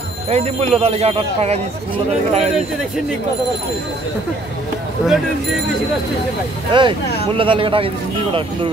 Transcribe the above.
এই দিন মূল্য তালিকা টাকা দিস, মূল্য তালিকা টাকা দিস. এই মূল্য তালিকা টাকা দিস, সুন্দর।